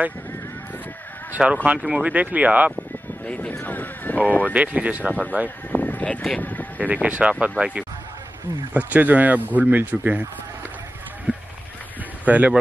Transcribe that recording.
शाहरुख खान की मूवी देख लिया आप? नहीं देखा हूँ। ओ देख लीजिए शराफत भाई। ये देखिए शराफत भाई की। बच्चे जो हैं अब घुल मिल चुके हैं। पहले बड़ा।